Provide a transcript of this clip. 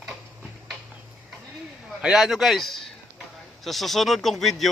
Hayaan nyo guys, sa susunod kong video,